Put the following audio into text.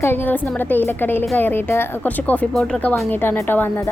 കഴിഞ്ഞ ദിവസം നമ്മുടെ തേയിലക്കടയിൽ കയറിയിട്ട് കുറച്ച് കോഫി പൗഡറൊക്കെ വാങ്ങിയിട്ടാണ് കേട്ടോ വന്നത്.